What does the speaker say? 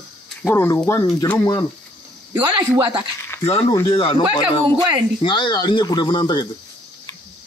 Nkorundi gokwana inche nomwana. Igo naki gwataka? Tiga ndundie egari Nkweke bungwendi. Ng'a egari nyekune buna ntagete.